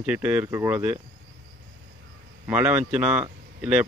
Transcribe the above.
இருக்கக்கூடாது. மழை வந்துச்சுன்னா இல்லை.